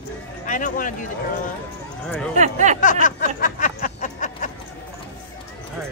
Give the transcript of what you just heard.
I don't want to do the drama. All right.